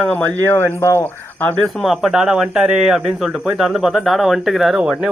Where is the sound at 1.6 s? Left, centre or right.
Centre.